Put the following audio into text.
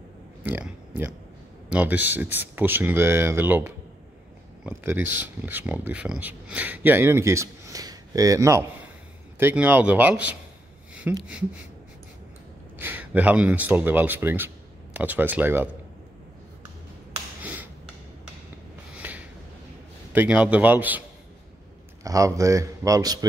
Yeah. No, this, it's pushing the lobe, but there is a small difference. Yeah, in any case, now taking out the valves. They haven't installed the valve springs, that's why it's like that. Taking out the valves, I have the valve spring.